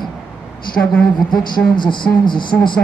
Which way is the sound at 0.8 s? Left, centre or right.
Centre.